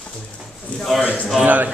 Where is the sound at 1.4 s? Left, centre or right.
Right.